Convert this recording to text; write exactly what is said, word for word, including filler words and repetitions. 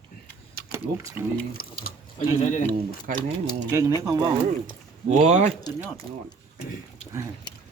ลุกนี่ ไปอยู่ได้เลย หมูใครเนี่ยหมู เก่งในความว่า โอ้ย สุดยอด นอน